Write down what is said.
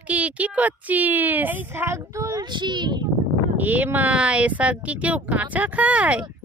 কি কি করছিস? এই শাক তুলছি। এ মা, এ শাক কি কেউ কাঁচা খায়?